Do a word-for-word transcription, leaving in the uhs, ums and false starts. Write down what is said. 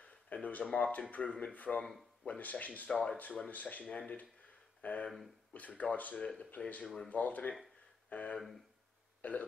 And there was a marked improvement from when the session started to when the session ended, um, with regards to the, the players who were involved in it. Um, a little.